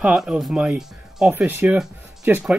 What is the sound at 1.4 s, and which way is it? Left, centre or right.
Speech, right.